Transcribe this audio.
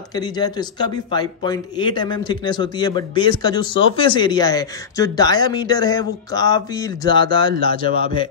करी जाए तो इसका भी 5.8 mm थिकनेस होती है, बट बेस का जो सरफेस एरिया है, जो डायामीटर है, वो काफ़ी ज़्यादा लाजवाब है।